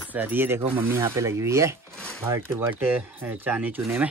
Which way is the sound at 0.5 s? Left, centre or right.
Right.